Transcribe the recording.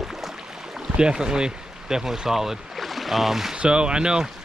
Definitely, definitely solid. So I know